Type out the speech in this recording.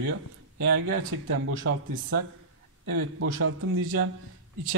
Eğer gerçekten boşalttıysak evet boşalttım diyeceğim.